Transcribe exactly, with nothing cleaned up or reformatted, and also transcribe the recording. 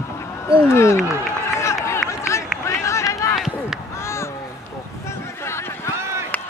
哦。